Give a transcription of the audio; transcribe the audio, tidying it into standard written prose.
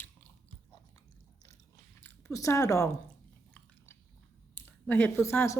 พุทราดอง มาเฮ็ดพุทรา